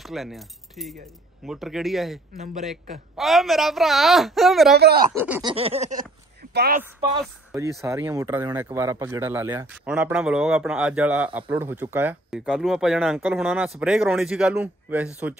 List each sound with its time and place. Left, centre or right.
0.0 s a man's voice: centre
4.7 s speech: right
5.2 s speech: centre
5.5 s a sound: right
6.5 s speech: right
7.2 s a man's voice: centre